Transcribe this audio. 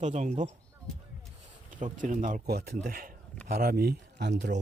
정도 기록지는 나올 것 같은데 바람이 안 들어.